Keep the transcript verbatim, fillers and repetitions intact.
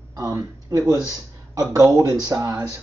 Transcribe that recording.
Um, it was a golden size.